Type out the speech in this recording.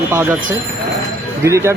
পাওয়া যাচ্ছে 2 লিটার।